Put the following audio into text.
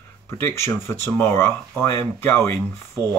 Prediction for tomorrow, I am going for